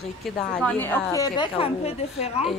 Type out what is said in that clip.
كده عليها كاكاو.